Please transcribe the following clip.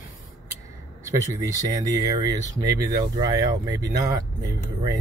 Especially these sandy areas. Maybe they'll dry out, maybe not. Maybe if it rains.